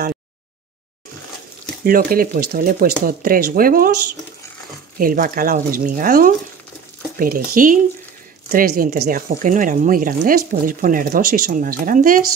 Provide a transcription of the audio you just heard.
Lo que le he puesto 3 huevos, el bacalao desmigado, perejil, 3 dientes de ajo que no eran muy grandes, podéis poner 2 si son más grandes.